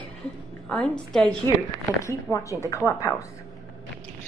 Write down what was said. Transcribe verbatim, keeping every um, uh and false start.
I'm stay here and keep watching the clubhouse.